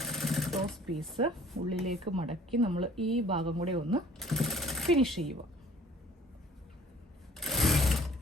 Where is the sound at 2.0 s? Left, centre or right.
Centre.